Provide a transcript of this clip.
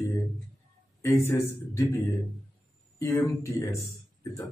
HSDPA, UMTS ইত্যাদি।